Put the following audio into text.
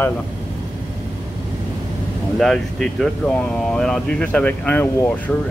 Là. On l'a ajusté tout. Là. On est rendu juste avec un washer.